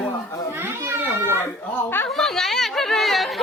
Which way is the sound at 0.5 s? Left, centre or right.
Right.